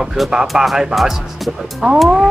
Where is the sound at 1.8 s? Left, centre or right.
Centre.